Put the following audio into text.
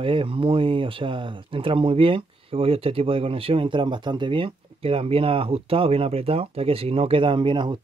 Es muy, o sea, entran muy bien. Yo cogí este tipo de conexión, entran bastante bien, quedan bien ajustados, bien apretados, ya que si no quedan bien ajustados,